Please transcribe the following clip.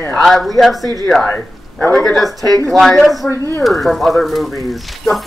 We have CGI, and we can just take lines for years from other movies.